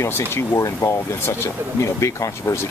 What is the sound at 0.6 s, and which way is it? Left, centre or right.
Speech, left.